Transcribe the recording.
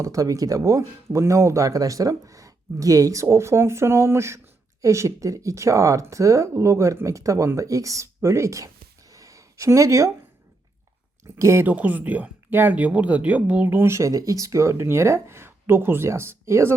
Tabii ki de bu. Bu ne oldu arkadaşlarım? Gx o fonksiyon olmuş. Eşittir 2 artı logaritma 2 tabanında x bölü 2. Şimdi ne diyor? G9 diyor. Gel diyor, burada diyor bulduğun şeyde x gördüğün yere 9 yaz. Yazalım.